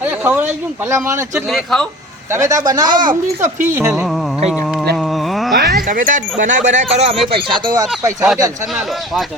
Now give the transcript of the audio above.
અરે ખવડાવી ગયું ને ભલા માણસ છે. ડુંગળી ખાવ. તમે ત્યાં બનાવો. ડુંગળી તો ફી હેલે ખાઈ જા લે. તમે ત્યાં બનાય બનાય કરો, અમે પૈસા તો પૈસા ટેન્શન ના લો. વાંધો.